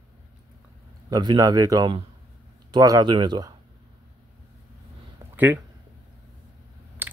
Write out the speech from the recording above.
N ap vin avèk 3 83. Ok.